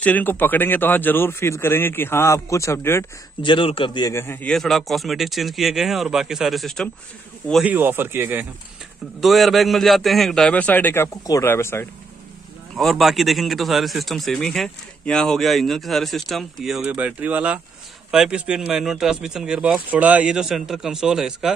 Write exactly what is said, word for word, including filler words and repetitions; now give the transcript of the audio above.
Steering को पकड़ेंगे तो हाँ जरूर फील करेंगे कि हाँ आप कुछ अपडेट जरूर कर दिए गए हैं। ये थोड़ा कॉस्मेटिक चेंज किए गए हैं और बाकी सारे सिस्टम वही ऑफर किए गए हैं। दो एयरबैग मिल जाते हैं, एक ड्राइवर साइड, एक आपको को ड्राइवर साइड। और बाकी देखेंगे तो सारे सिस्टम सेम ही है। यहाँ हो गया इंजन के सारे सिस्टम, ये हो गया बैटरी वाला, five speed manual transmission gear box. थोड़ा ये जो सेंटर कंसोल है इसका।